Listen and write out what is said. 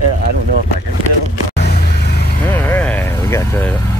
I don't know if I can film. All right, we got the